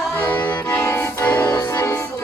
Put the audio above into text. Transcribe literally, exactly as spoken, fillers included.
Ісусу.